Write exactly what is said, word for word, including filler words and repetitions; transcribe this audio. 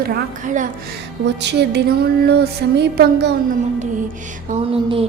రాకడ వచ్చే దినముల్లో సమీపంగా ఉన్నామండి. అవునండి.